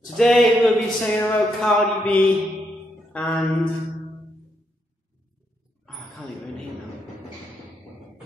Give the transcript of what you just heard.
Today we'll be singing about Cardi B and... Oh, I can't even name now.